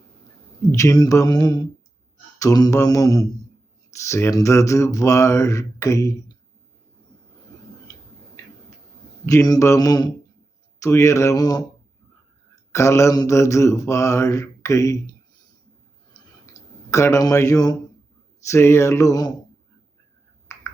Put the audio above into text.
இன்பமும் துன்பமும் சேர்ந்தது வாழ்க்கை. இன்பமும் துயரமும் கலந்தது வாழ்க்கை. கடமையும் செயலும்.